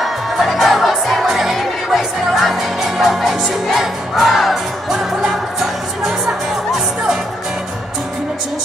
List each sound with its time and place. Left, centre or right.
0.0 s music: centre